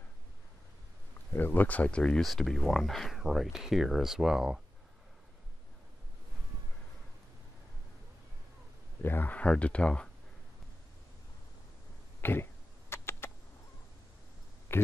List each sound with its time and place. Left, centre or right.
1.3 s speech: left
2.2 s speech: centre
9.0 s speech: left
12.2 s a sound: left
14.7 s speech: left